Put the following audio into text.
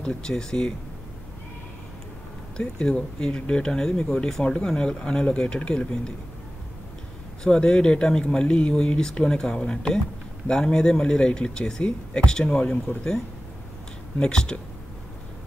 Click చేసి ఇదిగో ఈ డేటా అనేది మీకు డిఫాల్ట్గా అన్అలొకేటెడ్కి వెళ్ళిపోయింది. సో అదే డేటా మీకు మళ్ళీ ఈ డిస్క్లోనే కావాలంటే దాని మీదే మళ్ళీ రైట్ క్లిక్ చేసి ఎక్స్టెండ్ వాల్యూమ్ కొడితే నెక్స్ట్.